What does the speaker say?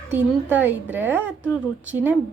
ತಿಂತಾ ಇದ್ದರೆ ಅದ್ರ ರುಚಿನೇ.